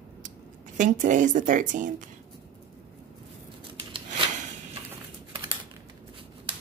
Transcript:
I think today is the 13th.